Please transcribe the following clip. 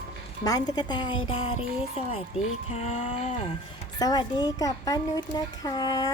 บ้านตุ๊กตาไอดารีสวัสดีค่ะ สวัสดีกับป้านุชนะคะ